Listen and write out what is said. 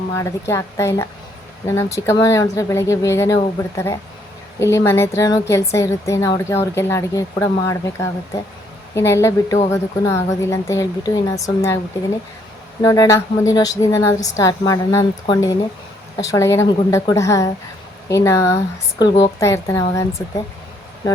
ಮಾಡೋದಕ್ಕೆ ಆಗ್ತಾಯಿಲ್ಲ. ಇನ್ನು ನಮ್ಮ ಚಿಕ್ಕಮ್ಮ ನೋಡಿದ್ರೆ ಬೆಳಗ್ಗೆ ಬೇಗನೆ ಹೋಗ್ಬಿಡ್ತಾರೆ. ಇಲ್ಲಿ ಮನೆ ಹತ್ರನೂ ಕೆಲಸ ಇರುತ್ತೆ, ಇನ್ನು ಅವ್ರಿಗೆಲ್ಲ ಅಡುಗೆ ಕೂಡ ಮಾಡಬೇಕಾಗುತ್ತೆ. ಇನ್ನೆಲ್ಲ ಬಿಟ್ಟು ಹೋಗೋದಕ್ಕೂ ಆಗೋದಿಲ್ಲ ಅಂತ ಹೇಳಿಬಿಟ್ಟು ಇನ್ನು ಸುಮ್ಮನೆ ಆಗಿಬಿಟ್ಟಿದ್ದೀನಿ. ನೋಡೋಣ, ಮುಂದಿನ ವರ್ಷದಿಂದನಾದರೂ ಸ್ಟಾರ್ಟ್ ಮಾಡೋಣ ಅಂದ್ಕೊಂಡಿದ್ದೀನಿ. ಅಷ್ಟರೊಳಗೆ ನಮ್ಮ ಗುಂಡ ಕೂಡ ಇನ್ನು ಸ್ಕೂಲ್ಗೆ ಹೋಗ್ತಾ ಇರ್ತಾನೆ ಅವಾಗ ಅನಿಸುತ್ತೆ.